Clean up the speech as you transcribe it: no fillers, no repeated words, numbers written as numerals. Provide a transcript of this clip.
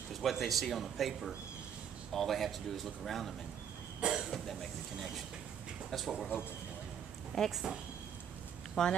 Because what they see on the paper, all they have to do is look around them and they make the connection. That's what we're hoping for anyway. Excellent. Well, I